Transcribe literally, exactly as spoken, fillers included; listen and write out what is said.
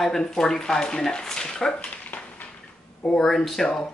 And forty-five minutes to cook, or until